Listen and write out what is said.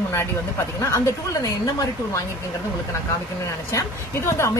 முன்னாடி வந்து பாத்தீங்கன்னா அந்த டூல்ல நான் என்ன மாதிரி டூல் வாங்கியிருக்கேங்கிறது உங்களுக்கு நான் காமிக்கணும்னு நினைச்சேன். இது வந்து.